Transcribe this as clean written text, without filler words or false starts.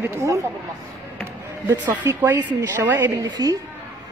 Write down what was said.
بتقول بتصفية كويس من الشوائب اللي فيه.